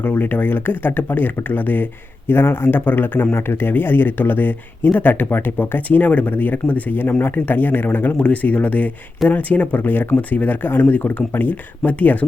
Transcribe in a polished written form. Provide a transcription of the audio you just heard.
உள்ளிட்டவைகளுக்கு தட்டுப்பாடு ஏற்பட்டுள்ளது. இதனால் அந்த பொருட்களுக்கு நம் நாட்டில் தேவை அதிகரித்துள்ளது. இந்த தட்டுப்பாட்டை போக்க சீனாவிடமிருந்து இறக்குமதி செய்ய நம் நாட்டின் தனியார் நிறுவனங்கள் முடிவு செய்துள்ளது. இதனால் சீன பொருட்களை இறக்குமதி செய்வதற்கு அனுமதி கொடுக்கும் பணியில் மத்திய அரசும்.